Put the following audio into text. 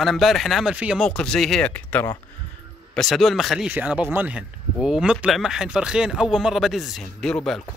أنا امبارح انعمل فيا موقف زي هيك ترى، بس هدول مخاليفي أنا بضمنهن، ومطلع معهن فرخين أول مرة بدزهن، ديروا بالكم.